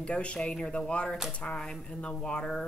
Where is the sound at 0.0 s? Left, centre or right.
Left.